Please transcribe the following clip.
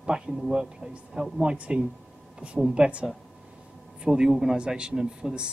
Back in the workplace to help my team perform better for the organisation and for the